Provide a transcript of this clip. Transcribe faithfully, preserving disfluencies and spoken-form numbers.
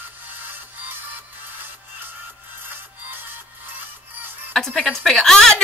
I have to pick, I have to pick. Ah!